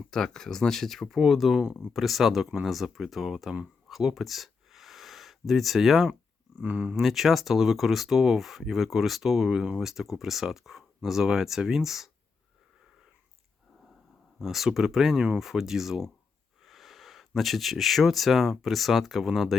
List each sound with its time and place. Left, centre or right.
0.1 s speech: centre
3.8 s a sound: centre
6.6 s speech: right
6.9 s speech: centre
14.3 s speech: centre